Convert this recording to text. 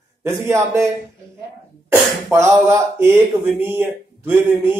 जैसे कि आपने पढ़ा होगा एक विमीय, द्विविमीय।